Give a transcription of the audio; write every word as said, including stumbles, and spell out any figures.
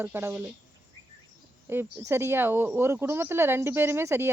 கடவுள். இப் சரியா? ஒ ஒரு குடும்பத்தில் ரெண்டு பேருமே சரியாக.